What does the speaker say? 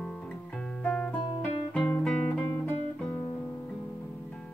(no speech)